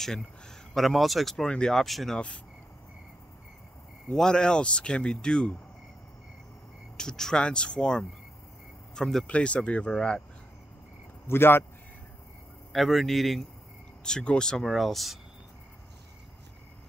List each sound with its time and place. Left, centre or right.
0.0 s a man's voice: centre
2.1 s speech: centre
4.1 s speech: centre
7.0 s speech: centre
11.2 s speech: left
12.7 s a man's voice: centre
14.0 s speech: centre